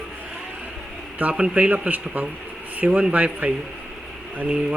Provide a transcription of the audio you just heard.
तर आपण पहिला प्रश्न पाहू. 7 बाय 5 आणि.